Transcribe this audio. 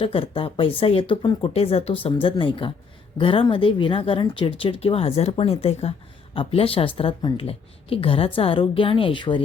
करता, पैसा येतो पण कुठे जातो समजत नाही का? घरामध्ये विनाकारण चिडचिड किंवा आजारपण येतंय का? आपल्या शास्त्रात म्हटलंय की घराचं आरोग्य आणि ऐश्वर.